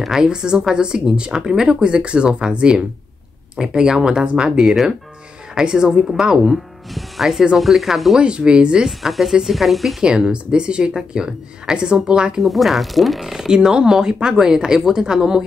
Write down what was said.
Aí vocês vão fazer o seguinte, a primeira coisa que vocês vão fazer é pegar uma das madeiras, aí vocês vão vir pro baú, aí vocês vão clicar duas vezes até vocês ficarem pequenos, desse jeito aqui, ó. Aí vocês vão pular aqui no buraco e não morre pra Granny, tá? Eu vou tentar não morrer.